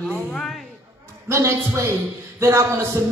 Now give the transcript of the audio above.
All right. The next way that I want to submit.